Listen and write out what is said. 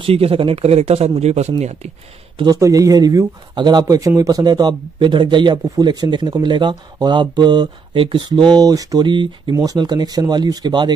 उसी के से कनेक्ट करके देखता, शायद मुझे भी पसंद नहीं आती। तो दोस्तों यही है रिव्यू। अगर आपको एक्शन मूवी पसंद है तो आप बेधड़क जाइए, आपको फुल एक्शन देखने को मिलेगा और आप एक slow story emotional connection वाली, उसके बाद।